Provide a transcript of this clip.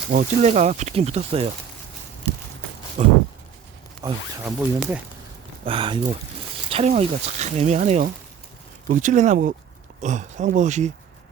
찔레가 붙긴 붙었어요. 아유, 잘 안 보이는데, 아, 이거 촬영하기가 참 애매하네요. 여기 찔레나무, 상버섯이.